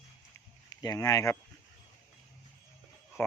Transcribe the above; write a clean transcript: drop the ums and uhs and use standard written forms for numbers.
อย่างง่ายครับ